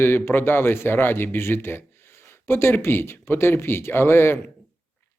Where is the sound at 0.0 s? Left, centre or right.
Left.